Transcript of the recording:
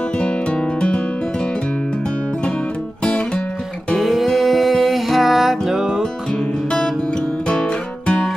They have no clue.